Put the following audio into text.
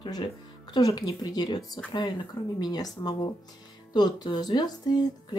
Кто же к ней придерется, правильно, кроме меня самого. Тут звезды,